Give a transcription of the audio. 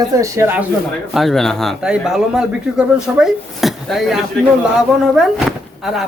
Share আসবে না। আসবে না, হ্যাঁ। তাই ভালো মাল বিক্রি করবেন সবাই, তাই আপনিও লাভবান হবেন। আর।